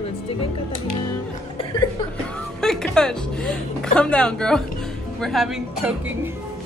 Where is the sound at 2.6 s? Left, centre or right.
Centre.